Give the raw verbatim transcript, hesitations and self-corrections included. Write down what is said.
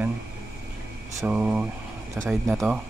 So sa side na to.